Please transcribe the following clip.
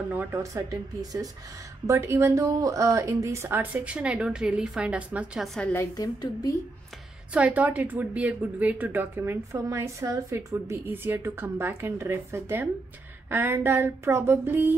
Not, or certain pieces. But even though in this art section I don't really find as much as I like them to be, so I thought it would be a good way to document for myself. It would be easier to come back and refer them, and I'll probably